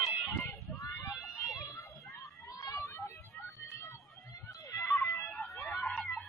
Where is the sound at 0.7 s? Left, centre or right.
Left.